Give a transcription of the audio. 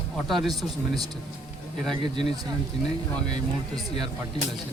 Water resource minister এর আগে যিনি ছিলেন তিনি এবং এই মুহূর্তে সিআর পাটিল আছেন।